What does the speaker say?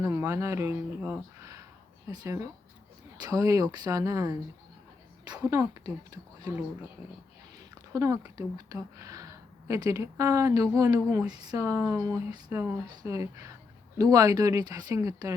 만화를요. 사실 저의 역사는 초등학교 때부터 거슬러 올라가요. 초등학교 때부터 애들이 아, 누구 누구 멋있어 멋있어 멋있어, 누구 아이돌이 잘생겼다.